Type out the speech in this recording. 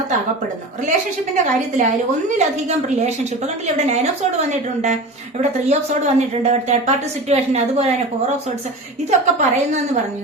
അകപ്പെടുന്നു. റിലേഷൻഷിപ്പിന്റെ കാര്യത്തിലായാലും ഒന്നിലധികം റിലേഷൻഷിപ്പ് കണ്ടില്ലേ? ഇവിടെ നയൻ ഓഫ് സോഡ് വന്നിട്ടുണ്ട്, ഇവിടെ ത്രീ ഓഫ് സോഡ് വന്നിട്ടുണ്ട്, ഇവിടെ third party situation, അതുപോലെ തന്നെ four of swords. ഇതൊക്കെ പറയുന്നതെന്ന് പറഞ്ഞു.